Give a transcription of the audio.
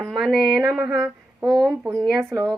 బ్రహ్మణే నమః. ఓం పుణ్యశ్లోక.